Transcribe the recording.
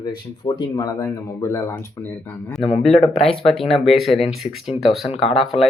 Version 14 மேலே தான் இந்த மொபைலை லான்ச் பண்ணியிருக்காங்க. இந்த மொபைலோட ப்ரைஸ் பார்த்தீங்கன்னா base variant 16,000, card ஆஃபர்லாம்.